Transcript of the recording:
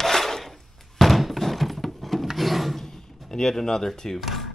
And yet another tube.